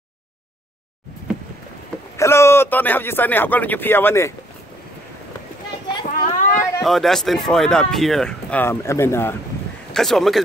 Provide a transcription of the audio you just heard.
Hello ຕອນນີ້ເຮົາຢູ່ໃສນີ້? ເຮົາກຳລັງຢູ່ເພຍວະນີ້? Oh, Destin, Florida Pier. I mean, ຄັນຊິວ່າມັນກໍ